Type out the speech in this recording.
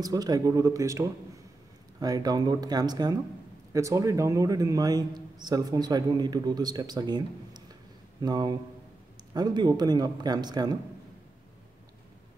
First, I go to the Play Store, I download CamScanner. It's already downloaded in my cell phone, so I don't need to do the steps again. Now I will be opening up CamScanner.